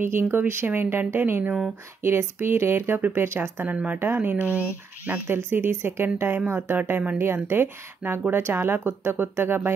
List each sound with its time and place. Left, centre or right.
0.1 s speech: right
3.6 s speech: right
6.1 s speech: right